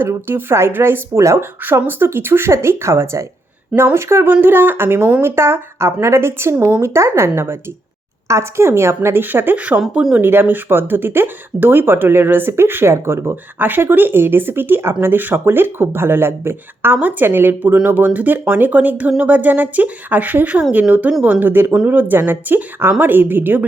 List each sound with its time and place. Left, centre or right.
0.0 s speech: right
6.7 s speech: right
6.9 s speech: right
9.9 s speech: centre
10.2 s speech: right